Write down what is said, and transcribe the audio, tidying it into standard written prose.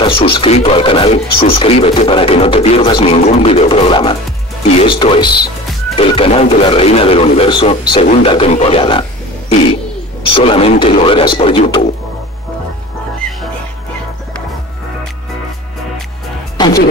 Suscrito al canal, suscríbete para que no te pierdas ningún videoprograma. Y esto es el canal de la Reina del Universo, segunda temporada. Y solamente lo verás por YouTube.